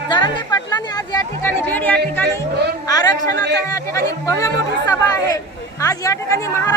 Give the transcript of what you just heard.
जरांगे पाटलांनी आज या ठिकाणी बीड या ठिकाणी आरक्षणाचा या ठिकाणी भव्य मोठी सभा आहे. आज या ठिकाणी महाराष्ट्र.